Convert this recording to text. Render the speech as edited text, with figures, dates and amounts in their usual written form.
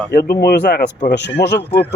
Я думаю, зараз перейшов. Може,